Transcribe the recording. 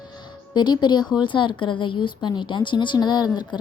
பெரிய பெரிய ஹோல்ஸாக இருக்கிறத யூஸ் பண்ணிட்டேன். சின்ன சின்னதாக இருந்திருக்கிற.